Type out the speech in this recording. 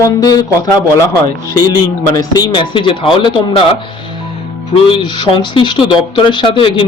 বন্ধের কথা বলা হয় সেই লিঙ্ক মানে সেই মেসেজে, তাহলে তোমরা সংশ্লিষ্ট দপ্তরের সাথে।